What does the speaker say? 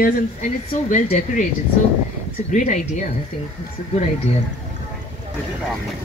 And it's so well decorated. So it's a great idea, I think. It's a good idea.